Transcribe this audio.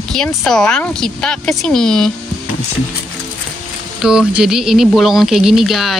Masukin selang kita ke sini. Tuh, jadi ini bolongan kayak gini guys.